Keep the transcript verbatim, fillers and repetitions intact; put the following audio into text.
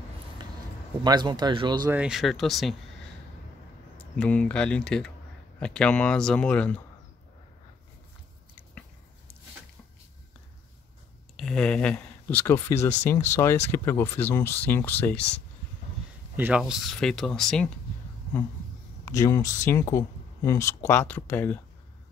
O mais vantajoso é enxerto assim, de um galho inteiro. Aqui é uma Zamorano. É, dos que eu fiz assim, só esse que pegou. Fiz uns cinco, seis. Já os feitos assim, de uns cinco, uns quatro pega.